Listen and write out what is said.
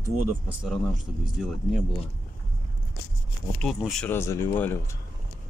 Отводов по сторонам, чтобы сделать, не было. Вот тут мы вчера заливали вот.